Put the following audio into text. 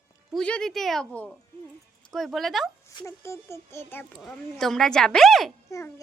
পুজো দিতে যাবো। কই বলে দাও, তোমরা যাবে?